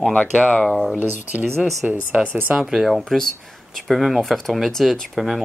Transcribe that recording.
On n'a qu'à les utiliser, c'est assez simple et en plus, tu peux même en faire ton métier, tu peux même